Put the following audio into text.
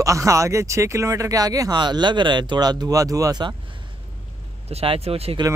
आगे 6 किलोमीटर के आगे हाँ लग रहा है थोड़ा धुआं धुआं सा, तो शायद से वो 6 किलोमीटर।